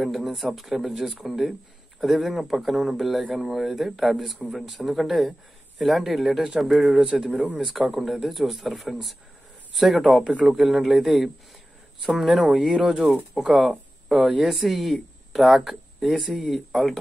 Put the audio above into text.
వెంటనే సబ్స్క్రైబ్ చేసుకోండి. అదేవిధంగా పక్కన ఉన్న బెల్ ఐకాన్ అయితే ట్యాప్ చేసుకోండి ఫ్రెండ్స్. ఎందుకంటే ఇలాంటి latest update videos అయితే మీరు మిస్ కాకుండా అయితే చూస్తారు ఫ్రెండ్స్. సో ఇక టాపిక్లోకి వెళ్ళినట్లయితే, సో నేను ఈరోజు ఒక ACE track ACE ultra.